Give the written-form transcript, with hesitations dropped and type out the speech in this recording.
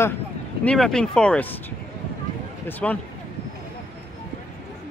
Near Epping Forest. This one.